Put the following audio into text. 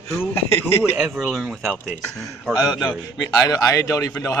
Who would ever learn without this? I don't know. I mean, I don't even know.